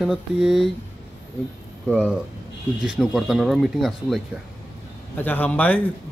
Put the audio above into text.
No twi Jishnu Kortanoro meeting achuk laikha. Acha, hambai.